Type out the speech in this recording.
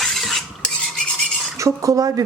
Çok kolay bir